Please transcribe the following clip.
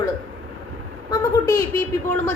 മമ്മക്കുട്ടി PP ball.